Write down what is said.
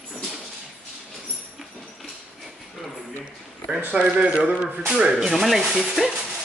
Inside the other refrigerator. ¿Y no me la hiciste?